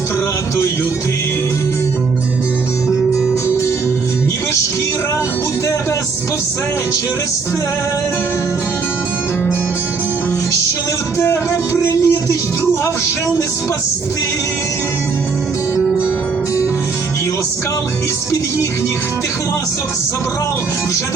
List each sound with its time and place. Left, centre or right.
11.2 s speech: left